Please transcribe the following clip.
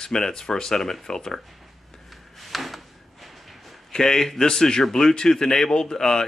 Minutes for a sediment filter. Okay, this is your Bluetooth enabled.